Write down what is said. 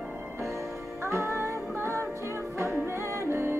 I've loved you for many.